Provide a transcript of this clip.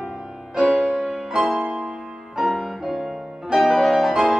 (no speech)